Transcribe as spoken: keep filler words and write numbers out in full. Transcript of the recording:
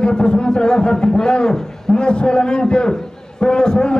Esto es un trabajo articulado, no solamente con los hombres.